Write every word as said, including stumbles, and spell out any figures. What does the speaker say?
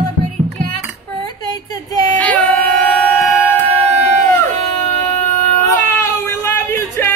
Celebrating Jack's birthday today. Oh, we love you, Jack!